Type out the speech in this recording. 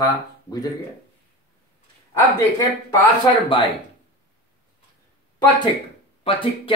था, गुजर गया। अब देखें पासर बाई, पथिक। पथिक क्या?